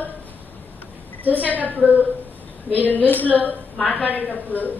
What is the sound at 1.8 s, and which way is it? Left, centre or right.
Speech, left.